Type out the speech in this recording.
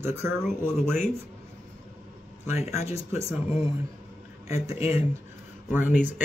The curl or the wave. Like, I just put some on at the end around these.